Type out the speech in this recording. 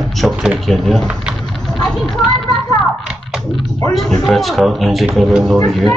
Çok tehlikeli diyor. I can climb back up. Yukarı çıkalım. Önceki bölümde olduğu gibi.